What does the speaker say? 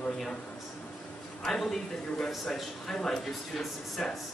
Learning outcomes. I believe that your website should highlight your students' success.